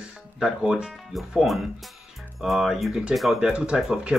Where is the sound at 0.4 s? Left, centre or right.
Centre.